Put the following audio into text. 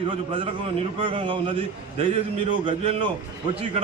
ఈరోజు ప్రజలకు నిరుపయోగంగా ఉన్నది. దయచేసి మీరు గజ్వేల్లో వచ్చి ఇక్కడ.